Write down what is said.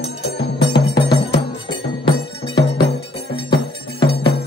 (no speech)